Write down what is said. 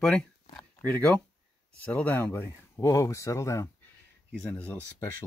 Buddy, ready to go? Settle down, buddy. Whoa, settle down. He's in his little special